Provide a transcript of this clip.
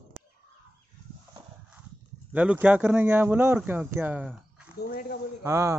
लालू क्या करने गया बोला और क्या क्या? 2 मिनट का बोलेगा। हाँ।